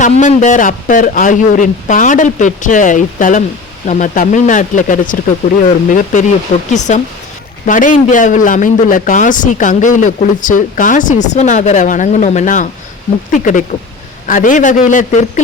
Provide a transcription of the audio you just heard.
சம்பந்தர், அப்பர் ஆகியோரின் பாடல் பெற்ற இத்தலம் நம்ம தமிழ்நாட்டில் கிடைச்சிருக்கக்கூடிய ஒரு மிகப்பெரிய பொக்கிஷம். வட இந்தியாவில் அமைந்துள்ள காசி கங்கையில் குளிச்சு காசி விஸ்வநாதரை வணங்கினோம்னா முக்தி கிடைக்கும். அதே வகையில் தெற்கில்